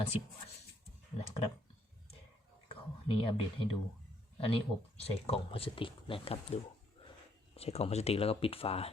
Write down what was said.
50 วันนะครับ ก็นี่อัปเดตให้ดู อันนี้อบใส่กล่องพลาสติกนะครับดู ใส่กล่องพลาสติกแล้วก็ปิดฝา